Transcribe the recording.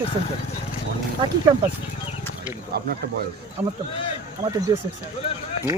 Section একই ক্যাম্পাসে। আপনারটা বয়স? আমার তো ডে সেকশন।